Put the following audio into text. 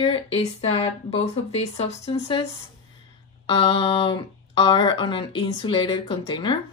Is that both of these substances are on an insulated container.